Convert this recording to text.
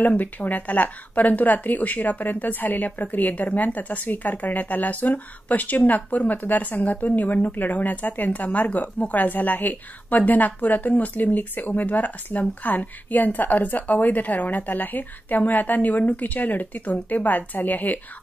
प्रलंबित ठेवण्यात आला. परंतु रात्री उशिरापर्यंत झालेल्या प्रक्रियेदरम्यान त्याचा स्वीकार करण्यात आला असून पश्चिम नागपूर मतदारसंघातून निवडणूक लढवण्याचा त्यांचा मार्ग मोकळा झाला आहे. मध्य नागपुरातून मुस्लिम लीगचे उमेदवार अस्लम खान यांचा अर्ज अवैध ठरवण्यात आला आहे. त्यामुळे आता निवडणुकीच्या लढतीतून ते बाद झाले आहे.